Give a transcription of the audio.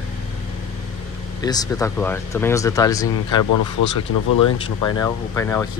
Espetacular. Também os detalhes em carbono fosco aqui no volante, no painel. O painel aqui.